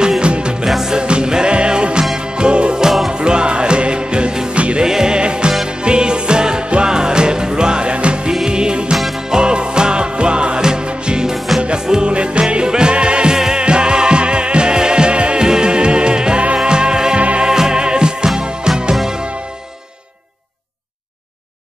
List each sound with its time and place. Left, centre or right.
0.2 s music: right
0.7 s music: centre
0.9 s music: right
4.8 s music: centre
11.3 s music: centre
11.8 s music: centre
12.1 s music: right